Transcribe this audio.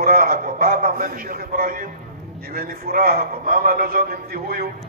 Furaha kwa baba ambaye ni Sheikh Ibrahim, iwe ni furaha kwa mama aliozaa binti huyu.